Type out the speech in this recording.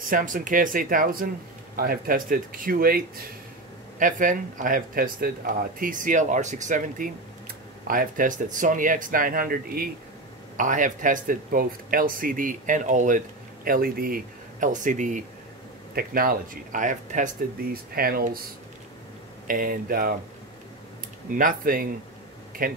Samsung KS8000, I have tested Q8 FN, I have tested TCL R617, I have tested Sony X900E, I have tested both LCD and OLED, LED, LCD technology. I have tested these panels and nothing can